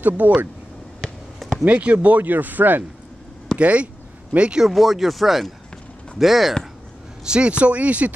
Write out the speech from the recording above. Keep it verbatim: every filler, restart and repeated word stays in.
The board. Make your board your friend. Okay? Make your board your friend. There. See, it's so easy to